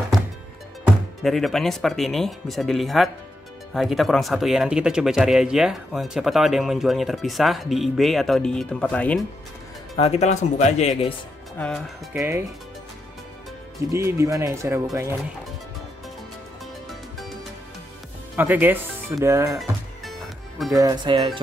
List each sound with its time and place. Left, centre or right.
1.2 s speech: centre
9.9 s speech: left
11.5 s speech: centre
12.1 s speech: centre
13.9 s speech: centre
18.3 s speech: centre
19.6 s music: centre
20.7 s speech: centre